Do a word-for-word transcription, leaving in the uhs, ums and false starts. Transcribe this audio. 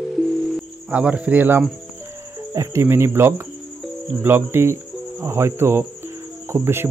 আবার ফিরে এলাম একটি মিনি ব্লগ। ব্লগটি হয়তো খুব বেশি।